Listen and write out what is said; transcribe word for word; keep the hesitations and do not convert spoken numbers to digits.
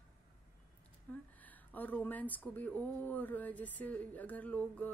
और रोमांस को भी, और जैसे अगर लोग।